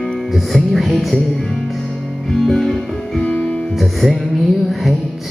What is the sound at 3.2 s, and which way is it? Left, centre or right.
Music, centre.